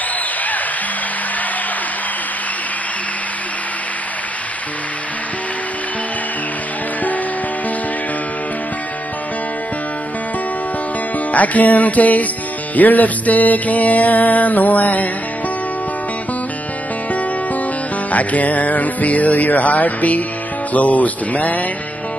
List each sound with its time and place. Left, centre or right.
11.3 s music: left
18.1 s music: left